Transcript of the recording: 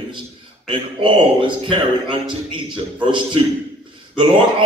And all is carried unto Egypt. Verse 2. The Lord